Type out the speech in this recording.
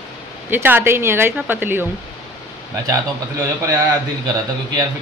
ये चाहते ही नहीं है गाइस मैं पतली हूँ। मैं चाहता हूँ पतले हो जाओ, पर यार दिल कर रहा था क्योंकि यार फिर।